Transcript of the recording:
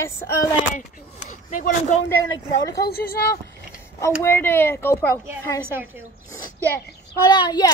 I'll like when I'm going down like roller coasters now, I'll wear the GoPro. Yeah, harness on. Too. Yeah. Yeah.